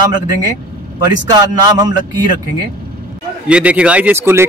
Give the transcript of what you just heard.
नाम रख देंगे, पर इसका नाम हम लक्की ही रखेंगे। ये देखिए गाइस, इसको ले।